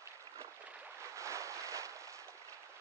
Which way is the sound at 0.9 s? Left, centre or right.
Right.